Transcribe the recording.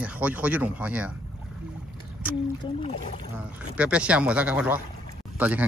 好几种螃蟹。嗯，真的。嗯，别羡慕，咱赶快抓。大家看。